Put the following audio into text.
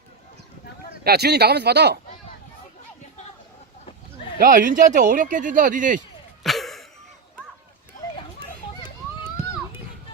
야, 지훈이 나가면서 받아. 야, 윤지한테 어렵게 준다, 니네.